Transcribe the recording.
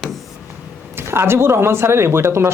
আজিবুর রহমান স্যারের এই বইটা তোমরা